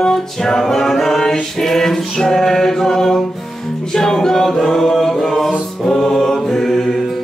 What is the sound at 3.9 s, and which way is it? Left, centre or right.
A capella, centre.